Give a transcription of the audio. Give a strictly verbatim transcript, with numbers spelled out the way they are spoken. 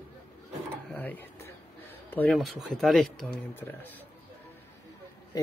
Ahí está. Podríamos sujetar esto mientras.